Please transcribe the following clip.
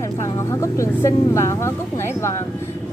Thành phần hoa cúc trường sinh và hoa cúc ngải vàng.